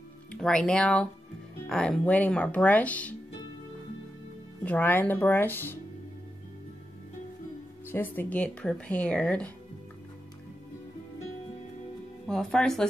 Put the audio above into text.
Right now, I'm wetting my brush, drying the brush, just to get prepared. Well, first let's